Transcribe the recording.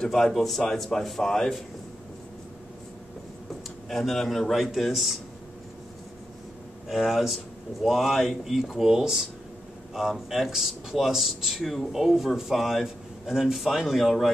Divide both sides by 5. And then I'm going to write this as y equals x plus 2 over 5. And then finally I'll write